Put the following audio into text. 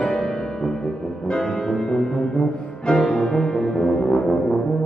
(no speech)